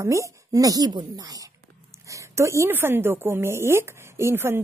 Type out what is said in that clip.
हमें नहीं बुनना है। तो इन फंदों को मैं